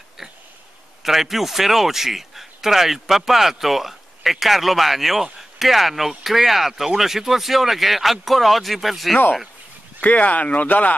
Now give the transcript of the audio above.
Tra i più feroci tra il papato e Carlo Magno, che hanno creato una situazione che ancora oggi persiste. No, che hanno da là.